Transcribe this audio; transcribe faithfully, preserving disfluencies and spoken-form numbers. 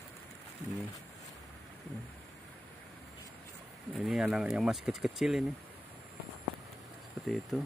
Ini. Ini anak yang masih kecil-kecil ini. Seperti itu.